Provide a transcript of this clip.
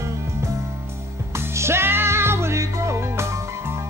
Child, will you go?